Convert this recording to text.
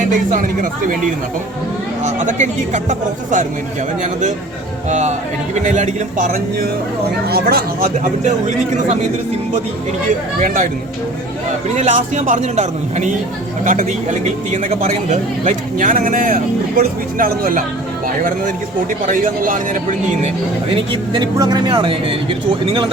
Days ആണ് എനിക്ക് rest വേണ്ടിയിരുന്നത്. അപ്പം അതൊക്കെ എനിക്ക് കട്ട പ്രോസസ്സായിരുന്നു എനിക്ക്. അത് ഞാനത് എനിക്ക് പിന്നെ എല്ലായിടത്തിലും പറഞ്ഞ് അവിടെ അത് അവന്റെ ഉള്ളിൽ നിൽക്കുന്ന സമയത്തൊരു സിമ്പതി എനിക്ക് വേണ്ടായിരുന്നു. പിന്നെ ഞാൻ ലാസ്റ്റ് ഞാൻ പറഞ്ഞിട്ടുണ്ടായിരുന്നു, ഞാൻ ഈ കാട്ടതി അല്ലെങ്കിൽ തീ എന്നൊക്കെ പറയുന്നത് ലൈക്ക് ഞാൻ അങ്ങനെ പ്രിപ്പേർഡ് സ്പീച്ചിന്റെ ആളൊന്നുമല്ല. വായ വരുന്നത് എനിക്ക് സ്പോട്ടിൽ പറയുക എന്നുള്ളതാണ് ഞാൻ എപ്പോഴും ചെയ്യുന്നത്. അതെനിക്ക് ഞാൻ ഇപ്പോഴും അങ്ങനെ തന്നെയാണ്. എനിക്കൊരു നിങ്ങൾ എന്താ.